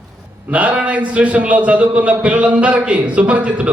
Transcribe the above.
Narayana institution లో చదువుకున్న పిల్లలందరికీ సుపరిచితుడు.